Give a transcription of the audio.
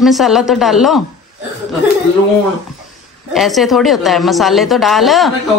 मसाला तो डाल लो। लूण। ऐसे थोड़ी होता है, मसाले तो डाल।